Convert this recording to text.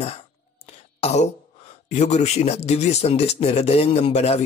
આવો યુગ ઋષિના દિવ્ય સંદેશને હૃદયંગમ બનાવી.